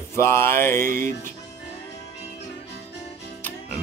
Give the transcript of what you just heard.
Fight.